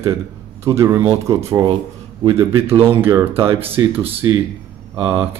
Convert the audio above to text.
To the remote control with a bit longer type C to C.